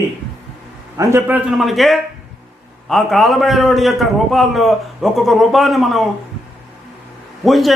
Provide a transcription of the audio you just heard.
అని చెప్పేసి మనకి ఆ కాలభైరవుడి యొక్క రూపాల్లో ఒక్కొక్క రూపాన్ని మనం పూజ.